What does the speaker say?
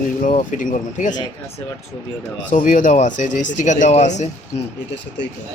জিনিসগুলো ফিটিং করবেন, ঠিক আছে? লেখা আছে, বাট ছবিও দেওয়া আছে। ছবিও দেওয়া আছে, যে স্টিকার দেওয়া আছে। এটার সাথে এটা।